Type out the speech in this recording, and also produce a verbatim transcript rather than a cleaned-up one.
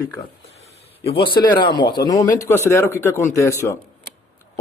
Eu vou acelerar a moto. No momento que eu acelero, o que que acontece, ó?